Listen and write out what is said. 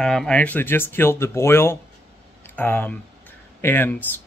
I actually just killed the boil and